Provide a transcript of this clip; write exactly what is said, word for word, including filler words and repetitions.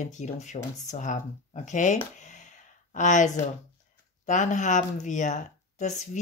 Orientierung für uns zu haben. Okay? Also, dann haben wir das.